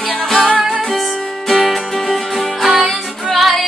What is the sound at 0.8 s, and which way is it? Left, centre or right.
Music, centre.